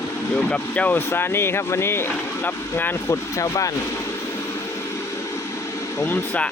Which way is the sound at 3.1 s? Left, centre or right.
Left.